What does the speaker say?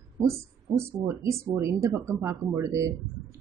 உஸ் ஓர், is ஓர் இந்த பக்கம் பார்க்கும் பொழுது.